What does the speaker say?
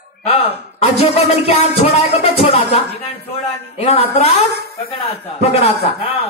हा। अजो को मनक्या छोडाय को तो छोडाचा। निगाण छोडा नी। निगाण अतराज पकडाचा। पकडाचा। हा।